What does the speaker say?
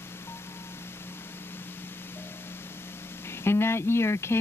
In that year, K.